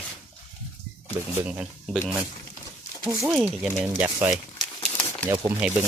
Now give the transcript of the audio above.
เบิ่งเบิ่งมันเบิ่งมัน โอ้ยอย่าแม่นมันอยากซอย เดี๋ยวผมให้เบิ่ง